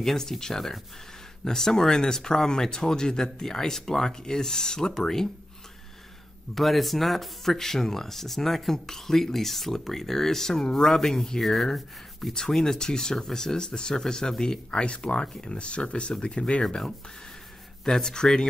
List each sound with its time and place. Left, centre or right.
0.0 s speech: centre
6.5 s speech: centre; by 16.6 s left
17.8 s speech: centre